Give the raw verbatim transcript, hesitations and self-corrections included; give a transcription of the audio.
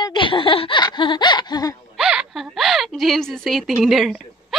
James is sitting there.